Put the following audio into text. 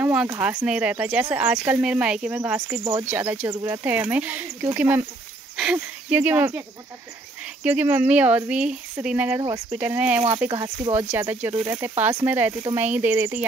वहाँ घास नहीं रहता। जैसे आजकल मेरे मायके में घास की बहुत ज़्यादा ज़रूरत है हमें, क्योंकि मम्मी और भी श्रीनगर हॉस्पिटल में है, वहाँ पे घास की बहुत ज़्यादा ज़रूरत है। पास में रहती तो मैं ही दे देती।